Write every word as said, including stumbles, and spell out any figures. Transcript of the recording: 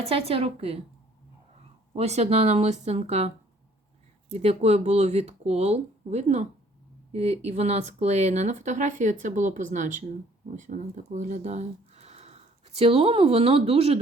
двадцяті роки. Ось одна намистинка, від якої було відкол. Видно? І, і вона склеєна. На фотографії це було позначено. Ось вона так виглядає. В цілому воно дуже.